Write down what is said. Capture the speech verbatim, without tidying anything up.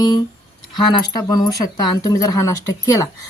हा नाश्ता बनवू शकता आणि तुम्ही जर हा नाश्ता केला.